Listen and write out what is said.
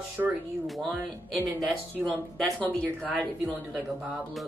Short you want, and then that's gonna be your guide if you're gonna do like a bob look.